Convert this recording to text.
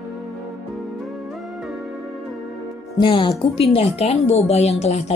Nah, aku pindahkan boba yang telah